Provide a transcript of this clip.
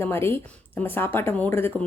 இந்த மாதிரி நம்ம சாப்பாட்டை மூடுறதுக்கு.